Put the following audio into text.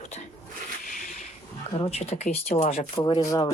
Короче, такий стелажик повирізав.